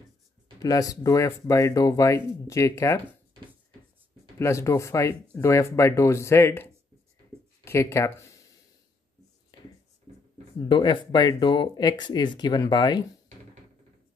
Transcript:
plus dou f by dou y j cap plus dou f by dou z k cap. Dou f by dou x is given by